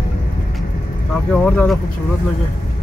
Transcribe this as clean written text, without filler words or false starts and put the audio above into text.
ताकि और ज़्यादा खूबसूरत लगे।